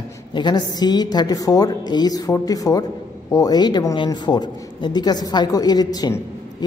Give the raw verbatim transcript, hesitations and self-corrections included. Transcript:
এখানে C thirty four H forty four O eight এবং N four. এদিকে আছে ফাইকো ইরিথ্রিন।